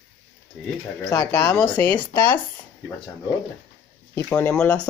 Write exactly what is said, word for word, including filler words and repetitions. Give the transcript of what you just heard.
Sí, saca Sacamos estas Y va echando otra. Y ponemos las